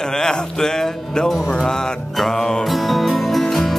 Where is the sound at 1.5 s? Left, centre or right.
Centre.